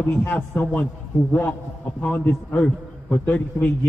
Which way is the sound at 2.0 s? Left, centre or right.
Left.